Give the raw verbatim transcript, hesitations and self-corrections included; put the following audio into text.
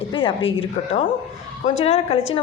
இப்போ இது அப்படியே இருக்கட்டும். கொஞ்ச நேரம் கழித்து.